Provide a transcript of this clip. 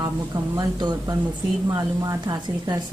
आप मुकम्मल तौर पर मुफीद मालूमात हासिल कर।